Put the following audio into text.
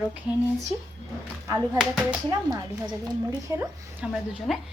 খেয়ে নিয়েছি। আলু ভাজা করেছিলাম, মা আলু ভাজা দিয়ে মুড়ি খেলো, আমরা দুজনে।